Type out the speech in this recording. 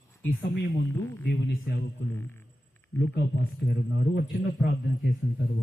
ఈ సమయం ముందు దేవుని సేవకులు లూకా పాస్టర్ గారు ఉన్నారు. ఒక చిన్న ప్రార్థన చేసిన తర్వాత.